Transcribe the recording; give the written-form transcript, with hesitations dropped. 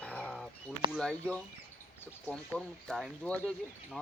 હા, પુલ બુલ આવી ગયો તો કોમ કરું, ટાઈમ જોવા દેજે.